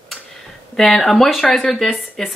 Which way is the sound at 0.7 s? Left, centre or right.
Centre.